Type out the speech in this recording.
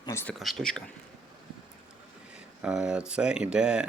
Ось така штучка. Це іде.